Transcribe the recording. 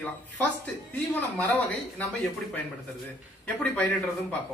First தீவன மரவகை நம்ம எப்படி பயன்படுத்துறது, எப்படி பயிரிடுறதுன்னு பார்ப்போம்.